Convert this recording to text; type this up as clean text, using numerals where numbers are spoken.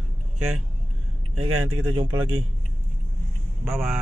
Oke. Ya guys, nanti kita jumpa lagi. Bye bye.